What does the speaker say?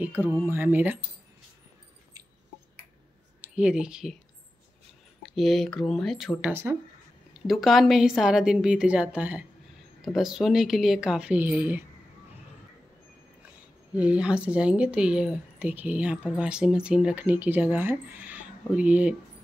एक रूम है मेरा, ये देखिए, ये एक रूम है छोटा सा। दुकान में ही सारा दिन बीत जाता है, तो बस सोने के लिए काफ़ी है ये। ये यहाँ से जाएंगे तो ये देखिए, यहाँ पर वॉशिंग मशीन रखने की जगह है और ये।